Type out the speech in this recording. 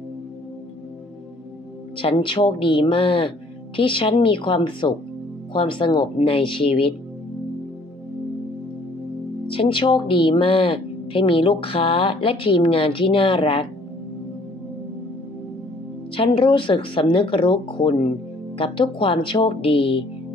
ฉันโชคดีมากที่ฉันมีความสุขความสงบในชีวิต ฉันโชคดีมากที่มีลูกค้าและทีมงานที่น่ารัก ฉันรู้สึกสำนึกรู้คุณกับทุกความโชคดี